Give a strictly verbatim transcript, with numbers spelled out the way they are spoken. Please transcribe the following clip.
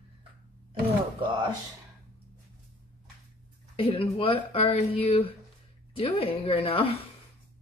Oh gosh. Aiden, what are you doing right now?